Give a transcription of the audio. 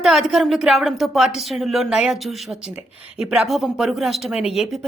అధికారంలోకి రావడంతో పార్టీ శ్రేణుల్లో నయా జోష్ వచ్చింది. ఈ ప్రభావం పొరుగు రాష్ట్రమైన ఏపీపై.